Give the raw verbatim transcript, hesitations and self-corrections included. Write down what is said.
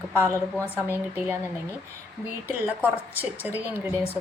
പാർലറിൽ പോകാൻ സമയം കിട്ടിയില്ല എന്നുണ്ടെങ്കിൽ വീട്ടിലുള്ള കുറച്ച് ചെറിയ ഇൻഗ്രീഡിയൻസ്.